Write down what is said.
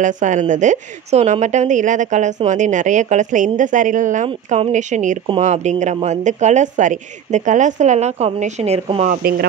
கலர்ஸாக இருந்தது. ஸோ நம்மகிட்ட வந்து இல்லாத கலர்ஸ் மாதிரி நிறைய கலர்ஸில் இந்த சாரீலலாம் காம்பினேஷன் இருக்குமா அப்படிங்கிற மாதிரி, இந்த கலர்ஸ் சாரி இந்த கலர்ஸ்லலாம் காம்பினேஷன் இருக்குமா அப்படிங்கிற.